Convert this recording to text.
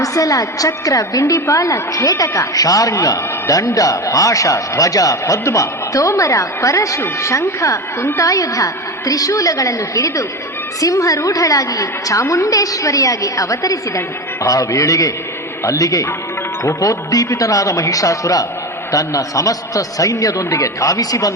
ಮುಸಲ, ಚಕ್ರ, ಬಿಂಡಿಪಾಲ, ಖೇಟಕ, ಶಾರ್ಂಗ, ದಂಡ, ಪಾಶ, ಧ್ವಜ, ಪದ್ಮ, ತೋಮರ, ಪರಶು, ಶಂಖ, ಕುಂತಾಯುಧ, ತ್ರಿಶೂಲಗಳನ್ನು ಹಿಡಿದು ಸಿಂಹರೂಢಳಾಗಿ ಚಾಮುಂಡೇಶ್ವರಿಯಾಗಿ ಅವತರಿಸಿದಳು. ಆ ವೇಳೆಗೆ ಅಲ್ಲಿಗೆ ಕೋಪೋದ್ದೀಪಿತನಾದ ಮಹಿಷಾಸುರ ತನ್ನ ಸಮಸ್ತ ಸೈನ್ಯದೊಂದಿಗೆ ಧಾವಿಸಿ ಬಂದ.